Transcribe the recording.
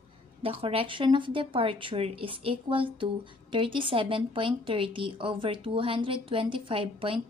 The correction of departure is equal to 37.30 over 225.